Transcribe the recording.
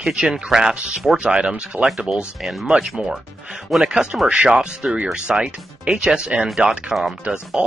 kitchen, crafts, sports items, collectibles, and much more. When a customer shops through your site, hsn.com does all